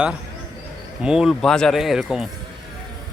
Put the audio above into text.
মূল বাজারে এরকম।